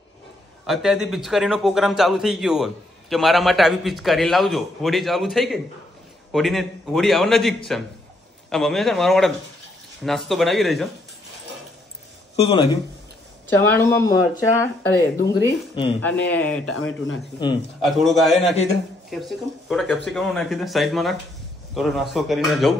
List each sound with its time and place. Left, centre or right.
0.7 s a man's voice: centre
12.4 s a man's voice: centre
16.1 s a man's voice: centre
16.7 s speech: left
17.8 s a man's voice: centre